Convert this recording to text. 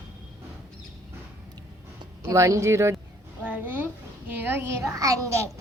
10. 100 100.